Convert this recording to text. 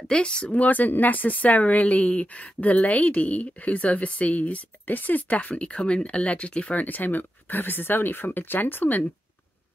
This wasn't necessarily the lady who's overseas. This is definitely coming allegedly for entertainment purposes only from a gentleman.